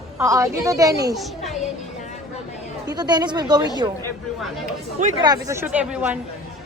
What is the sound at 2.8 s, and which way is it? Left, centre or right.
Speech, centre.